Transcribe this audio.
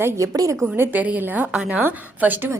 எப்படி இருக்கும்னு தெரியல. ஆனால் ஃபர்ஸ்ட்.